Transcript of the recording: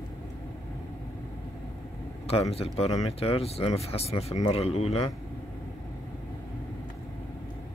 قائمة ال parameters زي ما فحصنا في المرة الأولى.